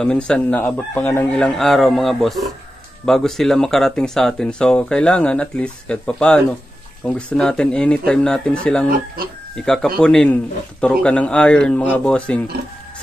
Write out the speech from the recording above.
Minsan naabot pa nga ng ilang araw mga boss bago sila makarating sa atin. So kailangan at least kahit papaano, kung gusto natin anytime natin silang ikakapunin, tuturukan ng iron mga bossing.